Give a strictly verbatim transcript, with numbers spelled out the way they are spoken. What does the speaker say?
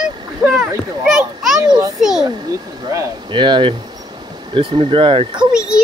He's gonna break your Break log. You need to let some anything. Loosen the drag. Yeah, loosen the drag. Could we eat?